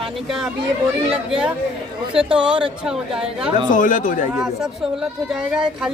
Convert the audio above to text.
पानी का अभी ये बोरिंग लग गया, उससे तो और अच्छा हो जाएगा। मतलब सहूलत हो जाएगी। हाँ, सब सहूलत हो जाएगा। खाली।